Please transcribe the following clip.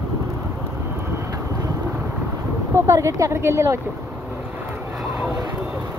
పరిగెట్టి అక్కడికి వెళ్ళి వచ్చు.